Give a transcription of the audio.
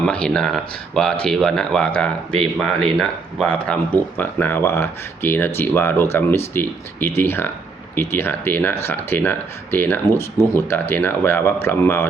Mahinā vā devena vā mārena vā brahmunā vā kenaci vā lokasminti. Itiha tena khaṇena tena muhuttena yāva brahmā